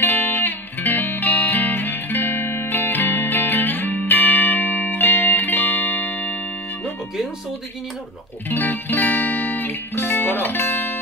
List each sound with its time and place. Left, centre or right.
0.0 s music: left
8.5 s music: left